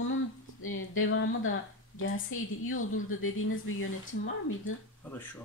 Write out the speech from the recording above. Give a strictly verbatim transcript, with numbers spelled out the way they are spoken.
Bunun e, devamı da gelseydi iyi olurdu dediğiniz bir yönetim var mıydı? Valla şu.